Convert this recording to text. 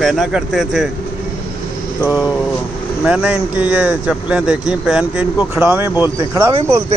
पहना करते थे। तो मैंने इनकी ये चप्पलें देखी पहन के, इनको खड़ावे बोलते हैं, खड़ावे बोलते।